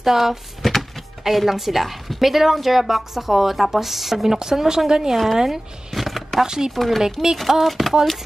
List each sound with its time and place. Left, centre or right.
0.0 s a woman's voice: centre
5.1 s a woman's voice: centre
5.4 s a sound: centre
6.4 s speech: centre
6.7 s a woman's voice: centre